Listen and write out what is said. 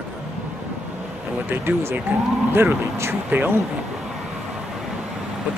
And what they do is they can literally treat their own people. But